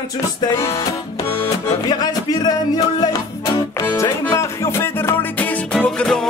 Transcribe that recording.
So styf. Beweeg hy spiere in jou lyf. Sy mag jou vetrolletjies ook rond.